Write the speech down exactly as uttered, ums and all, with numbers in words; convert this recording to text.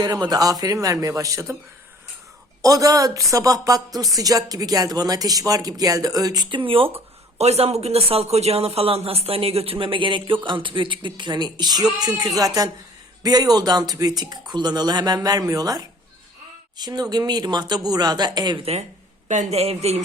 Yaramadı. Aferin vermeye başladım. O da sabah baktım sıcak gibi geldi bana. Ateşi var gibi geldi. Ölçtüm, yok. O yüzden bugün de sağlık ocağına falan hastaneye götürmeme gerek yok. Antibiyotiklik hani işi yok. Çünkü zaten bir ay oldu antibiyotik kullanalı. Hemen vermiyorlar. Şimdi bugün Mihrimah da Buğra da evde. Ben de evdeyim.